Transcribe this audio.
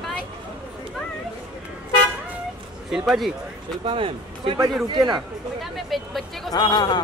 Shilpa ji, Shilpa ma'am, Shilpa ji रुकिए ना। बेटा मैं बच्चे को। हाँ।